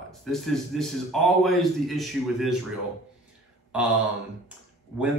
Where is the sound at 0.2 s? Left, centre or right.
Centre.